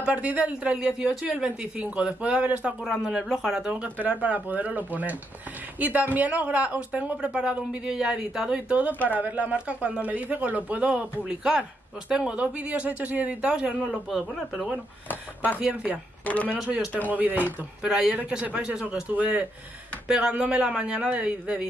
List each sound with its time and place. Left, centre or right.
0.0 s a woman's voice: right; by 3.7 s centre
3.8 s a man's voice: right
8.6 s a woman's voice: right
10.9 s a woman's voice: centre
15.6 s a woman's voice: right
16.3 s speech: left
17.1 s a man's voice: right
17.8 s a woman's voice: right
19.0 s a woman's voice: right
20.1 s a woman's voice: centre